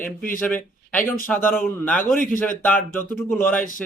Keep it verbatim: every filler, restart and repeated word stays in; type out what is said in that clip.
MP হিসেবে, একজন সাধারণ নাগরিক হিসেবে তার যতটুকু লড়াই সে।